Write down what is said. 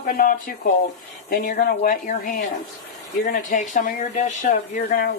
But not too cold. Then you're going to wet your hands. You're going to take some of your dish soap. You're going to